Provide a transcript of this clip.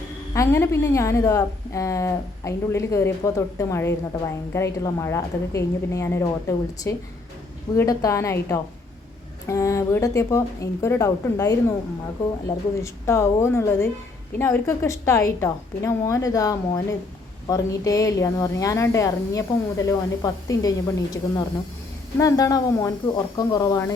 അങ്ങനെ പിന്നെ ഞാനിതാ അതിന്റെ ഉള്ളിൽ കയറിയപ്പോൾ തൊട്ട് മഴയായിരുന്നു കേട്ടോ, ഭയങ്കരമായിട്ടുള്ള മഴ. അതൊക്കെ കഴിഞ്ഞ് പിന്നെ ഞാനൊരു ഓട്ടോ വിളിച്ച് വീടെത്താനായിട്ടോ. വീടെത്തിയപ്പോൾ എനിക്കൊരു ഡൗട്ട് ഉണ്ടായിരുന്നു, ഉമ്മാക്കും എല്ലാവർക്കും ഇത് ഇഷ്ടമാവുമോ എന്നുള്ളത്. പിന്നെ അവർക്കൊക്കെ ഇഷ്ടമായിട്ടോ. പിന്നെ മോനിതാ മോന് ഉറങ്ങിയിട്ടേ ഇല്ല എന്ന് പറഞ്ഞു. ഞാനാണ്ട് ഇറങ്ങിയപ്പോൾ മുതൽ ഓന് 10 മിനിറ്റ് കഴിഞ്ഞപ്പോൾ എണീച്ചിക്കെന്ന് പറഞ്ഞു. എന്നാൽ എന്താണാവോ മോൻക്ക് ഉറക്കം കുറവാണ്.